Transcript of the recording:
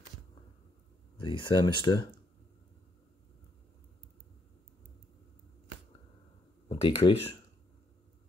The thermistor will decrease.